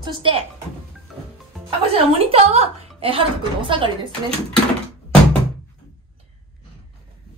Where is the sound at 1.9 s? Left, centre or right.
Centre.